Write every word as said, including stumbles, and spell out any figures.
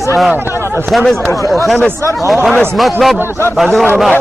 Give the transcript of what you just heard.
آه الخامس الخامس الخامس مطلب بعد يا جماعة.